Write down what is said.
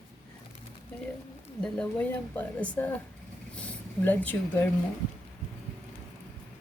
Ayan, dalawa yan para sa blood sugar mo.